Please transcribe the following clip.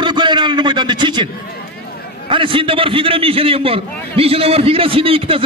Ko'raylik maydonda chechin. Ana senda bor figura, Mishada ham bor. Mishada bor figura, senda ikkitasi.